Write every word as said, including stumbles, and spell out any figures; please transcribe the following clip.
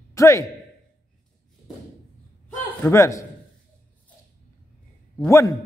Three. Reverse. One.